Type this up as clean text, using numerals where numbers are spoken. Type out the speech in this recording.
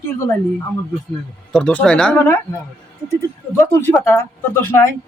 কি জ্বলাইলি? আমার দোষ নাই। তোর দোষ নাই না? মানে? তুই তুলসী পাতা, তোর দোষ নাই।